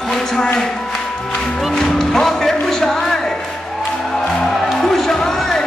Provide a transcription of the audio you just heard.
คนไทย ขอเสียงผู้ชาย ผู้ชาย